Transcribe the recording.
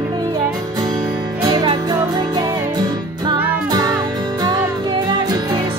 Here I go again. My, I cannot resist.